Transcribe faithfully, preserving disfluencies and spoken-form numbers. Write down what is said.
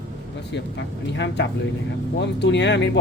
ก็เสียบปลั๊กอันนี้ห้ามจับเลยนะครับ เพราะว่าตัวนี้เมนบอร์ด